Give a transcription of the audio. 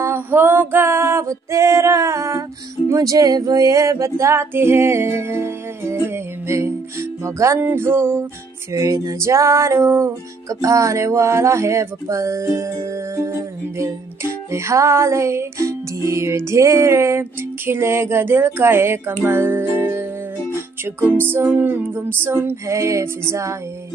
होगा वो तेरा, मुझे वो ये बताती है। मैं मगन हूँ फिर न जानूं कब आने वाला है वो पल। दिल ले हाले धीरे धीरे खिलेगा दिल का ये कमल। जो गुमसुम गुमसुम है ये फिजाएं।